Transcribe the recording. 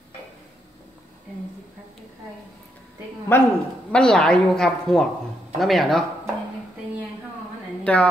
อันนี้สิผัดใส่ไข่เต็ก มันหลายอยู่ครับ ฮวกนะแม่เนาะ แม่น แต่แยงเฮามันอันนี้ แต่